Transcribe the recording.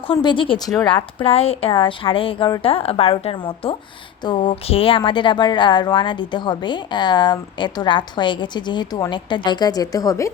তখন বেজে গেছিলো রাত প্রায় 11:30 12টার মতো। তো খেয়ে আমাদের আবার রওনা দিতে হবে, এত রাত হয়ে গেছে যেহেতু অনেকটা জায়গা যেতে হবে।